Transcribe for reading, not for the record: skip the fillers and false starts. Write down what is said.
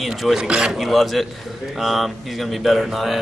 He enjoys the game. He loves it. He's going to be better than I am.